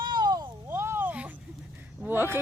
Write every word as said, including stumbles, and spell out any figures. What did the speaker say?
โว้ วัวคือ